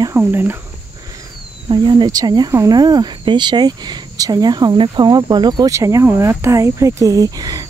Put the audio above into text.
Hồng đây nó do để trả nhá hồng nữa bé sẽ trả nhá hồng này phong bỏ lúc cố trả nhá hồng nó tay phải chị.